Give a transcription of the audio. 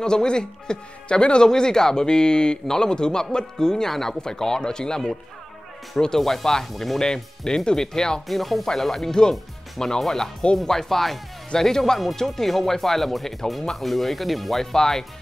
Nó giống cái gì? Chả biết nó giống cái gì cả, bởi vì nó là một thứ mà bất cứ nhà nào cũng phải có, đó chính là một router Wi-Fi, một cái modem đến từ Viettel, nhưng nó không phải là loại bình thường mà nó gọi là Home Wi-Fi. Giải thích cho các bạn một chút thì Home Wi-Fi là một hệ thống mạng lưới các điểm Wi-Fi.